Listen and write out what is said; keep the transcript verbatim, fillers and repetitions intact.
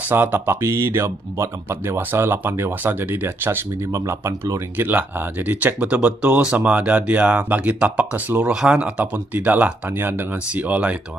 Tapak B dia buat empat dewasa, lapan dewasa, jadi dia charge minimum lapan puluh ringgit lah. Uh, jadi cek betul-betul sama ada dia bagi tapak keseluruhan ataupun tidak lah. Tanya dengan C O lah itu.